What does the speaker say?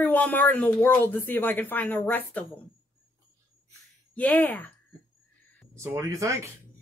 Walmart in the world to see if I can find the rest of them. Yeah. So what do you think?